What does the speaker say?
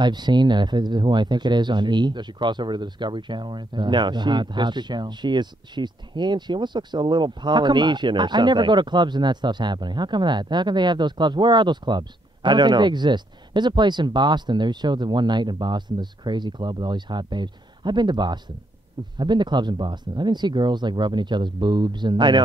I've seen, and if it's who I think it is on E. Does she cross over to the Discovery Channel or anything? No, History Channel. She's tan. She almost looks a little Polynesian or something. I never go to clubs and that stuff's happening. How come that? How come they have those clubs? Where are those clubs? I don't think they exist. There's a place in Boston. They showed the one night in Boston, this crazy club with all these hot babes. I've been to Boston. I've been to clubs in Boston. I didn't see girls like rubbing each other's boobs and I know.